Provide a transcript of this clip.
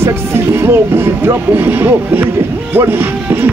Sexy flow with a double hook. Nigga, 1, 2.